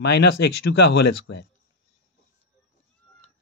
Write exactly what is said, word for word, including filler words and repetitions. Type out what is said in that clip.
Minus x to का whole square.